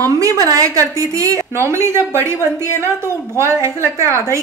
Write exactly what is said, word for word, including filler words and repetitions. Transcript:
Mummy बनाया करती थी। नॉर्मली जब बड़ी बनती है ना तो बहुत ऐसा लगता है आधा ही।